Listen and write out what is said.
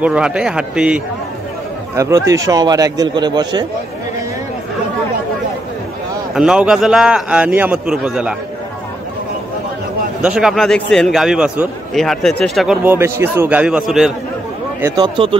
গরুর হাটে। হাটটি প্রতি সোমবার একদিন করে বসে, নওগাঁ জেলা, নিয়ামতপুর উপজেলা। দর্শক আপনারা দেখছেন গাভী বাছুর। এই হাটে চেষ্টা করব বেশ কিছু গাভী বাছুরের তথ্য তুলে।